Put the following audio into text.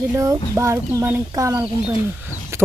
ছিল বার company, Kamal company.